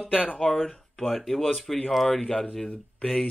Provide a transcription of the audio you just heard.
That hard, but it was pretty hard. You got to do the base.